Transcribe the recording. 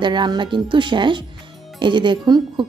রান্না কিন্তু শেষ। এই যে দেখুন, খুব